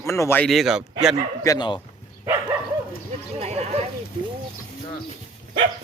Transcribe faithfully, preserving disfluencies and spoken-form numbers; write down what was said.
มันบ่ไหวดีก็เปลี่ยนเปลี่ยนเอา กินไหนหลายจู